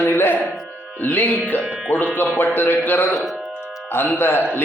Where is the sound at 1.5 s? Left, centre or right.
Left.